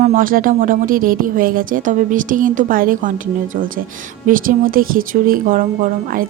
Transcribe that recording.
আমার মশলাটা মোটামুটি রেডি হয়ে গেছে, তবে বৃষ্টি কিন্তু বাইরে কন্টিনিউ চলছে। বৃষ্টির মধ্যে খিচুড়ি গরম গরম আর।